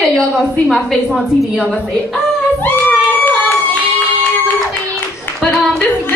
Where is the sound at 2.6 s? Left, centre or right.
Left.